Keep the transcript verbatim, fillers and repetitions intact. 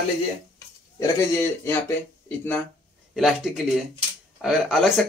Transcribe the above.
लीजिए, ये रख लीजिए यहाँ पे इतना इलास्टिक के लिए। अगर अलग से।